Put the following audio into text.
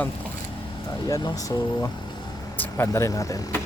Ayan, no. So, paandarin natin.